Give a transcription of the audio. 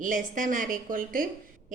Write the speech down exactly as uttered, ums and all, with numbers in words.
Less than or equal to.